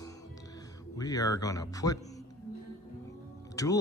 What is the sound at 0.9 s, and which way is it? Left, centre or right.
Speech, centre.